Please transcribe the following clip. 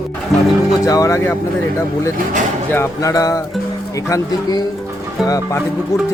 পাতিপুকুর যাওয়ার আগে আপনাদের এটা বলে দিই যে আপনারা এখান থেকে পাতিপুকুর।